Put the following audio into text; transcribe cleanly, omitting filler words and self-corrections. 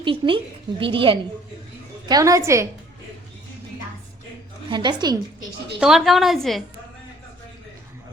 Picnic biryani কেমন হয়েছে? Fantastic. তোমার কেমন হয়েছে?